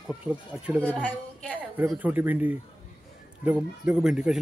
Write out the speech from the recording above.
खूबसूरत अच्छी लग रही भिंडी. देखो छोटी भिंडी, देखो देखो भिंडी कैसी.